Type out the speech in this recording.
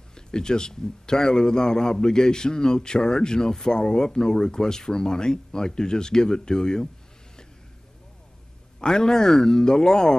It's just entirely without obligation, no charge, no follow-up, no request for money. I like to just give it to you. I learned the law.